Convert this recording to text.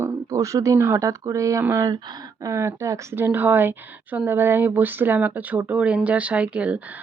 পরশু দিন হঠাৎ করেই আমার একটা অ্যাক্সিডেন্ট হয়। সন্ধ্যাবেলায় আমি বসছিলাম একটা ছোটো রেঞ্জার সাইকেল।